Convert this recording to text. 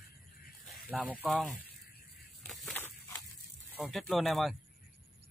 Là một con trích luôn em ơi.